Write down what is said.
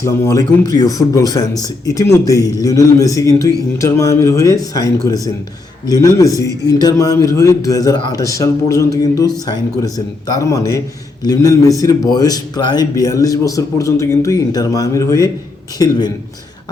আসসালামু আলাইকুম প্রিয় ফুটবল ফ্যান্স, ইতিমধ্যেই লিওনেল মেসি কিন্তু ইন্টার মায়ামির হয়ে সাইন করেছেন। Lionel Messi inter মায়ামির হয়ে 2028 সাল পর্যন্ত কিন্তু সাইন করেছেন। তার মানে লিওনেল মেসির বয়স প্রায় 42 বছর পর্যন্ত কিন্তু ইন্টার মায়ামির হয়ে খেলবেন।